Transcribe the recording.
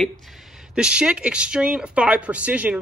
The Schick Extreme 5 Precision.